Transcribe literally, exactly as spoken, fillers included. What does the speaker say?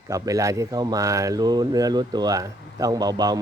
กับเวลาที่เข้ามารู้เนื้อรู้ตัวต้องเบาๆ